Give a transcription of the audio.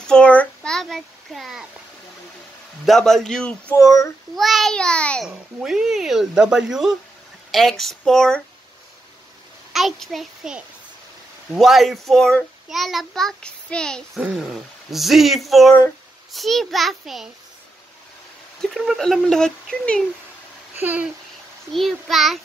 For Baba crab. W for Whale. Whale. W X for X fish. Y for Yellow box fish. Z for Zebra fish. Hindi ko naman alam lahat yun eh. Zebra.